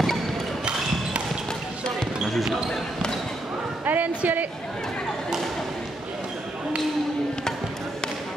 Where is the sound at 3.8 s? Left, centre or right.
Right.